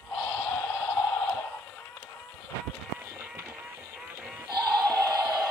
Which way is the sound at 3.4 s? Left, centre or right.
Right.